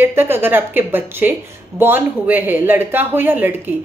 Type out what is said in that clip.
तक अगर आपके बच्चे बॉर्न हुए हैं, लड़का हो या लड़की।